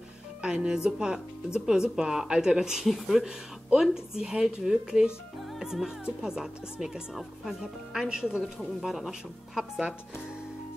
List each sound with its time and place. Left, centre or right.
0.4 s speech: centre
5.6 s music: centre
6.2 s speech: centre